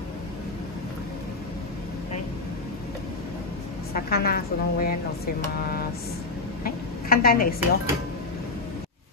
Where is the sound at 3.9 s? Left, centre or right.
Left.